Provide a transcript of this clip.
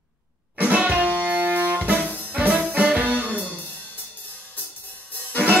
(no speech)